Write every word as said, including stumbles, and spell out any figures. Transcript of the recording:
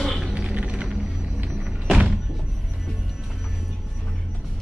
(no speech)